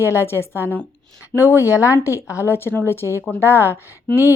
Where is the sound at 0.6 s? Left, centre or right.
Right.